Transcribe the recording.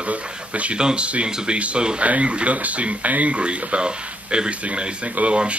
But you don't seem to be so angry. You don't seem angry about everything and anything, although I'm